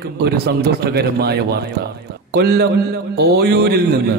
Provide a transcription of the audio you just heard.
ഒരു സന്തോഷകരമായ വാർത്ത. കൊല്ലം ഓയൂരിൽ നിന്ന്.